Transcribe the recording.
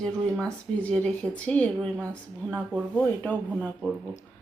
যে রুই মাছ ভিজিয়ে রেখেছি, এই রুই মাছ ভুনা করব, এটাও ভুনা করব।